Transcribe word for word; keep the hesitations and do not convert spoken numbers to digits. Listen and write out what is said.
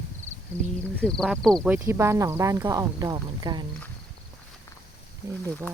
อันนี้รู้สึกว่าปลูกไว้ที่บ้านหลังบ้านก็ออกดอกเหมือนกัน นี่หรือว่า